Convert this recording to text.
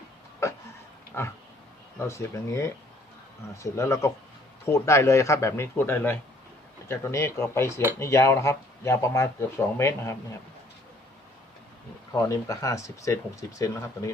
อ่ะ เราเสียบอย่างนี้ เสร็จแล้วเราก็พูดได้เลยครับ แบบนี้พูดได้เลย จากตัวนี้ก็ไปเสียบนี่ยาวนะครับ ยาวประมาณเกือบ2 เมตรนะครับนี่ครับ ท่อนี้มันก็50 เซน60 เซนนะครับตัวนี้